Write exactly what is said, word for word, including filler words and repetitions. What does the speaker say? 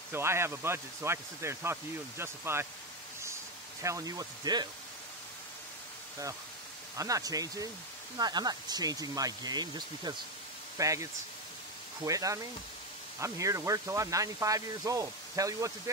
So I have a budget so I can sit there and talk to you and justify telling you what to do. So I'm not changing. I'm not, I'm not changing my game just because faggots quit on me. I'm here to work till I'm ninety-five years old. Tell you what to do.